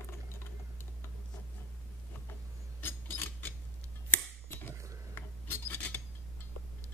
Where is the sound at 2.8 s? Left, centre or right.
Left.